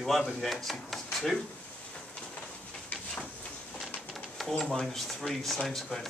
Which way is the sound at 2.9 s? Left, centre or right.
Left.